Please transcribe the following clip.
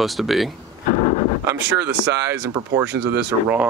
Supposed to be. I'm sure the size and proportions of this are wrong.